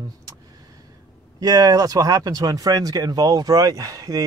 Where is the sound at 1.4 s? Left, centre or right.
Right.